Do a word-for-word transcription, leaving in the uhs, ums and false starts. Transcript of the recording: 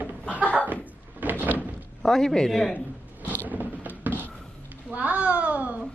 Oh, he made it. Wow.